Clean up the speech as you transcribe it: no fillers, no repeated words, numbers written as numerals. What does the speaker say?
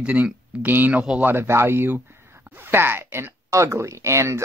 Didn't gain a whole lot of value. Fat and ugly, and